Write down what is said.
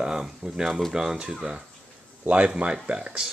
We've now moved on to the live mic backs.